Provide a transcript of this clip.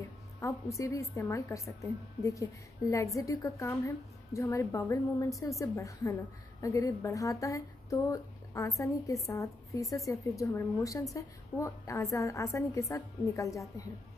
आप उसे भी इस्तेमाल कर सकते हैं। देखिए, लैक्सेटिव का काम है जो हमारे बाउल मूवमेंट्स है उसे बढ़ाना। अगर ये बढ़ाता है तो आसानी के साथ फीसस या फिर जो हमारे मोशंस हैं वो आसानी के साथ निकल जाते हैं।